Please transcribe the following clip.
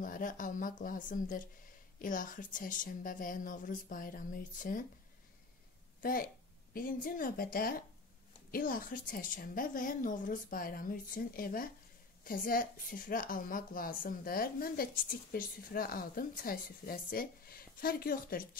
Almaq lazımdır ilaxır çərşənbə və ya Novruz bayramı üçün. Və birinci növbədə ilaxır çərşənbə və ya Novruz bayramı üçün evə təzə süfrə almaq lazımdır. Mən də kiçik bir süfrə aldım, çay süfrəsi. Fərq yoxdur.